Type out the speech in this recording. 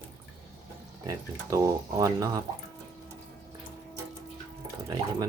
แตกเป็นโตอ่อนเนาะครับ ตัวใดที่มัน